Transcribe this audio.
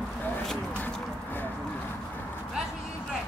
That's what you drink.